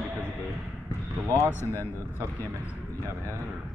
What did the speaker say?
Because of the loss and then the tough game that you have ahead? Or?